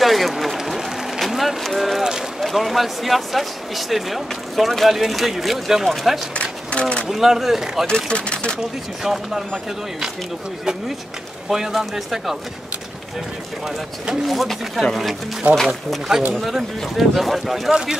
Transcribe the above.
Yapıyor bunu? Bunlar normal siyah saç işleniyor. Sonra galvanize giriyor, demontaj. Bunlar da adet çok yüksek olduğu için şu an bunlar Makedonya 3923. Konya'dan destek aldık. En büyük imalatçıdan. Ama bizim kendi üretimimiz var. Bunların büyükleri de var. Bunlar bir